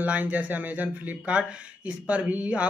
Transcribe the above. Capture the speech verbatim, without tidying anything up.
Online जैसे Amazon, Flipkart, इस पर भी आप।